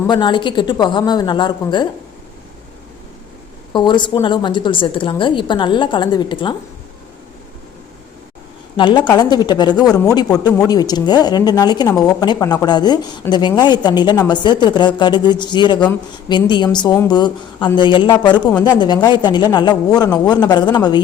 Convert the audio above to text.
ரொம்ப நாளைக்கு கெட்டு போகாமல் நல்லாயிருக்குங்க. இப்போ ஒரு ஸ்பூன் அளவு மஞ்சத்தூள் சேர்த்துக்கலாங்க. இப்போ நல்லா கலந்து விட்டுக்கலாம். நல்லா கலந்து விட்ட பிறகு ஒரு மூடி போட்டு மூடி வச்சுருங்க. 2 நாளைக்கு நம்ம ஓப்பனே பண்ணக்கூடாது. அந்த வெங்காய தண்ணியில் நம்ம சேர்த்துருக்கிற கடுகு, ஜீரகம், வெந்தயம், சோம்பு அந்த எல்லா பருப்பும் வந்து அந்த வெங்காய தண்ணியில் நல்லா ஊறணும். ஊறின பிறகு தான் நம்ம.